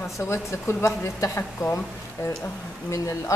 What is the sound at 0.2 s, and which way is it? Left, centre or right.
Speech, left.